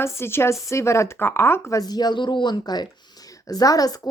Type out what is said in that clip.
Сейчас сыворотка Аква з гіалуронкою. Зараз.